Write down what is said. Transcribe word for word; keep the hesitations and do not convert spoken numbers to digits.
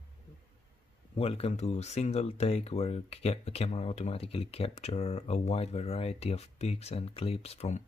Welcome to Single Take, where ca- camera automatically capture a wide variety of pics and clips from